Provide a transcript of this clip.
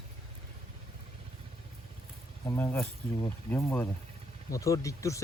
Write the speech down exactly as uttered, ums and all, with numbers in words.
Hemen kaçtırıyor bak. Biliyor musun bu kadar? Motor dik dursa.